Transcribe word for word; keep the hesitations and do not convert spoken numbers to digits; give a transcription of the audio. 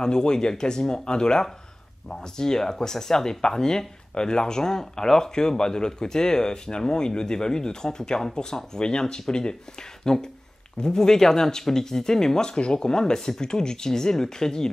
Un euro égale quasiment un dollar. Bah, on se dit à quoi ça sert d'épargner de l'argent alors que bah, de l'autre côté, euh, finalement, il le dévalue de trente ou quarante pour cent. Vous voyez un petit peu l'idée. Donc, vous pouvez garder un petit peu de liquidité, mais moi, ce que je recommande, bah, c'est plutôt d'utiliser le crédit.